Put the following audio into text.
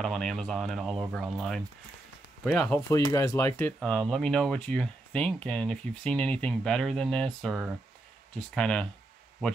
Them on Amazon and all over online. But yeah, hopefully you guys liked it. Let me know what you think, and if you've seen anything better than this, or just kind of what